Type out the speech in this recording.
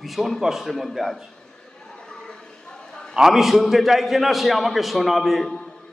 ভীষণ কষ্টের মধ্যে আছে। আমি শুনতে চাইছি না, সে আমাকে শোনাবে।